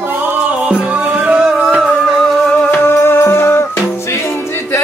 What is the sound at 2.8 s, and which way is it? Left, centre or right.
Music, left.